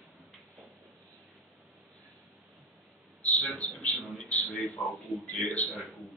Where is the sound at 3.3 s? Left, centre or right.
Left.